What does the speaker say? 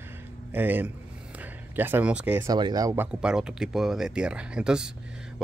Ya sabemos que esa variedad va a ocupar otro tipo de tierra. Entonces